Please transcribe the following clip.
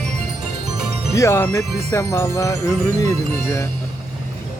Bir Ahmet bir sen vallahi ömrünü yediniz ya.